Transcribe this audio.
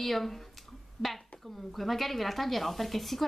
Io, beh, comunque magari ve la taglierò perché sicuramente.